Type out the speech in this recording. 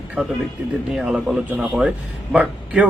বিখ্যাত ব্যক্তিদের নিয়ে আলাপ আলোচনা হয় বা কেউ।